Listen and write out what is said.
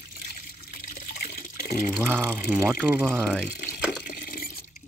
Wow, motorbike.